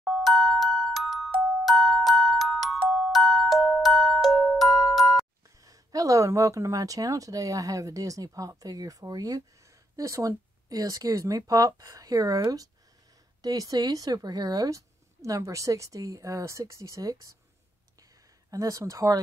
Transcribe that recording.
Hello and welcome to my channel. Today I have a Disney Pop figure for you. This one is, excuse me, Pop Heroes, DC Superheroes, number 66. And this one's Harley.